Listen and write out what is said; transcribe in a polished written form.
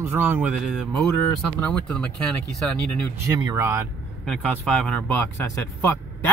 Something's wrong with it. Is it a motor or something? I went to the mechanic. He said I need a new jimmy rod. It's gonna cost 500 bucks. I said, fuck that.